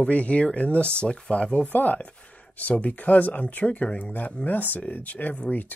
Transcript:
Over here in the SLC 505. So because I'm triggering that message every